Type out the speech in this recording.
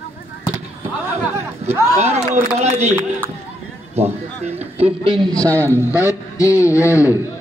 Perambalur Balaji. 15-7, 15-7.